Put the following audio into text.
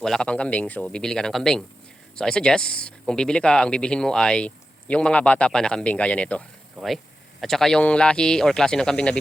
Wala ka pang kambing, so bibili ka ng kambing. So I suggest, kung bibili ka, ang bibilhin mo ay yung mga bata pa na kambing gaya nito. Okay? At saka yung lahi or klase ng kambing na